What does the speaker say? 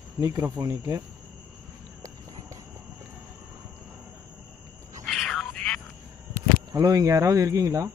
நீக்ரோஃபோனிக்கு. Hello, இங்கே யாராவது இருக்கீங்களா?